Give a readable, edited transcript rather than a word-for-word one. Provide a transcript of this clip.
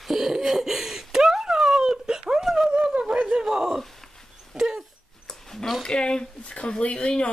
Donald! I'm gonna go the principal. This. Okay, it's completely normal.